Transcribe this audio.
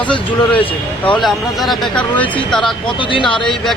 ঝুলে রয়েছে। তাহলে আমরা যারা বেকার রয়েছি তারা কতদিন আর এই